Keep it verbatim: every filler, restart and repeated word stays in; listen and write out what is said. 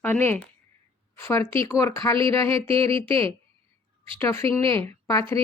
અને ફરતી કોર ખાલી રહે તે રીતે સ્ટફિંગને પાથરી.